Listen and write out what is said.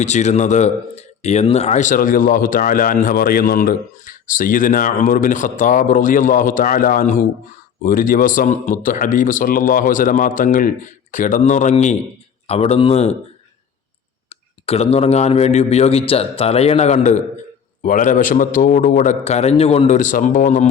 ഉപയോഗിച്ചിരുന്നത് എന്ന് ആയിഷ റളിയല്ലാഹു തആല അൻഹ പറയുന്നുണ്ട്. സയ്യിദ്ന ഉമർ ബിൻ ഖത്താബ് റളിയല്ലാഹു തആല അൻഹു ഒരു ദിവസം മുത്തു ഹബീബ് സല്ലല്ലാഹു അലൈഹി വസല്ലമ തങ്ങൾ കിടന്നുറങ്ങി. അവിടുന്ന് കിടന്നുറങ്ങാൻ വേണ്ടി ഉപയോഗിച്ച തലയണ കണ്ട് വളരെ വിഷമത്തോടുകൂടെ കരഞ്ഞുകൊണ്ടൊരു സംഭവം.